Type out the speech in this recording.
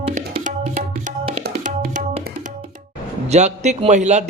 जागतिक महिला.